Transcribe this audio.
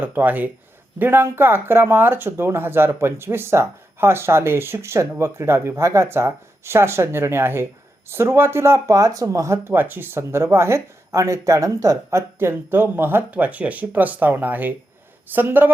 करतो आहे. दिनांक 11 मार्च 2025चा हा शालेय शिक्षण व क्रीडा विभागाचा शासन निर्णय आहे. सुरुवातीला पाच महत्त्वाची संदर्भ आहेत आणि त्यानंतर अत्यंत महत्त्वाची अशी प्रस्तावना आहे. संदर्भ.